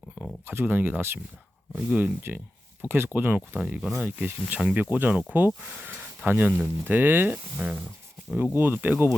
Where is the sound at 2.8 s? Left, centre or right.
Right.